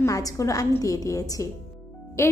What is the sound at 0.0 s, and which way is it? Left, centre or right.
A woman's voice, left.